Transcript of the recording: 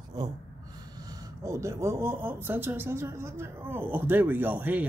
Oh, there, oh, censor, censor, censor. Oh, there we go. Hey,